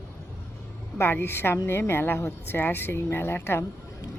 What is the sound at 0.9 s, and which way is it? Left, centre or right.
A woman's voice, left.